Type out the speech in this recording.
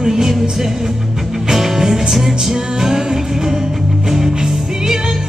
Use intention. I feel it.